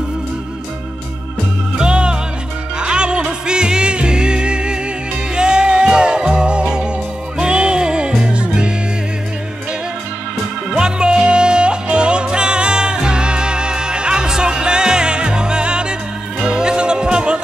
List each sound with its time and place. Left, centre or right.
1.8 s music: right
10.7 s music: right